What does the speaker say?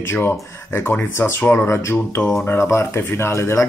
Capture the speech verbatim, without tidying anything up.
Eh, con il Sassuolo raggiunto nella parte finale della